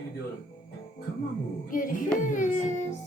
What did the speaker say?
Gidiyorum. Tamam oğlum. Görüşürüz.